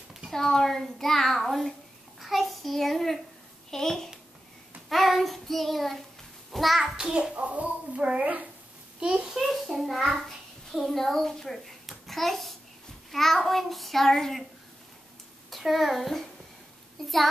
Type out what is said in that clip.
Turn down. Cause he I'm gonna knock it over. This is knocking over. 'Cause that one started turn.